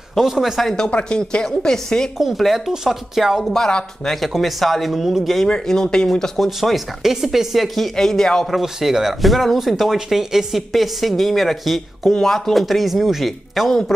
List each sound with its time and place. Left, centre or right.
0.2 s speech: centre
0.7 s speech: left
2.1 s speech: centre
3.5 s speech: centre
4.4 s speech: centre
5.5 s speech: centre
6.4 s speech: centre
7.9 s speech: centre
8.5 s speech: centre
12.1 s speech: centre
12.5 s speech: centre